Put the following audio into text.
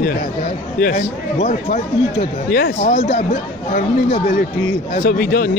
Together and work for each other. All the earning ability. So we don't.